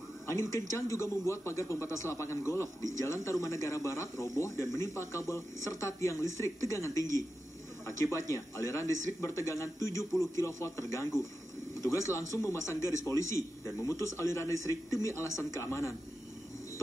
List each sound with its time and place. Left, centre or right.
0.3 s speech: left